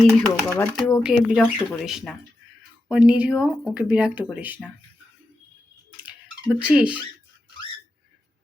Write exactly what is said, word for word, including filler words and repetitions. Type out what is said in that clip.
নিরীহ বাবা, তুই ওকে বিরক্ত করিস না। ও নিরীহ, ওকে বিরক্ত করিস না, বুঝছিস?